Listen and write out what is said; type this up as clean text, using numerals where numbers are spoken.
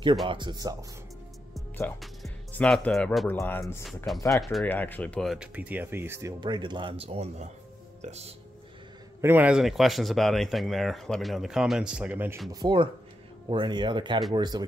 gearbox itself. So it's not the rubber lines that come factory. I actually put PTFE steel braided lines on this. If anyone has any questions about anything there, let me know in the comments, like I mentioned before, or any other categories that we